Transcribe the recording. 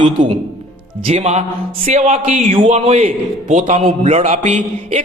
હતું, જેમાં સેવાકીય યુવાનોએ પોતાનું બ્લડ આપી એક